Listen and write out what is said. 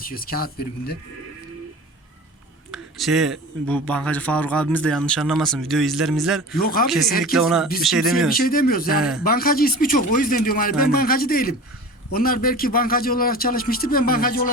Çalışıyoruz kağıt bölümünde. Şey, bu bankacı Faruk abimiz de yanlış anlamasın. Videoyu izler mizler. Yok abi, biz Kesinlikle ona bir şey demiyoruz. kimseye Bir şey demiyoruz. Yani He. bankacı ismi çok. O yüzden diyorum hani ben bankacı değilim. Onlar belki bankacı olarak çalışmıştır. Ben bankacı olarak